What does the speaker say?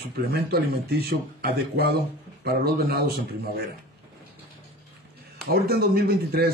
Suplemento alimenticio adecuado para los venados en primavera. Ahorita en 2023.